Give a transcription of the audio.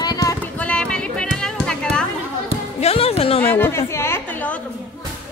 Nos explicó la Emily, pero en la luna quedamos. Yo no sé, no me gusta. Decía esto y lo otro.